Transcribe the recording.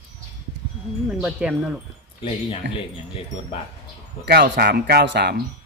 มันบ่แจ่มเนาะลูก เลขอีหยังเลขหยังเลขรถบัส 9393